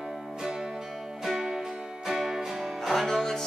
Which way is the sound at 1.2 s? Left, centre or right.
Centre.